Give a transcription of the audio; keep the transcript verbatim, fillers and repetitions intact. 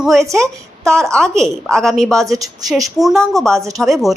হয়েছে, তার আগেই আগামী বাজেট শেষ পূর্ণাঙ্গ বাজেট হবে ভোট।